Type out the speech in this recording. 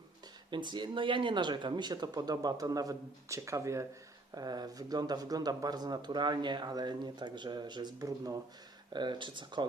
Więc no ja nie narzekam, mi się to podoba, to nawet ciekawie wygląda bardzo naturalnie, ale nie tak, że jest brudno czy cokolwiek.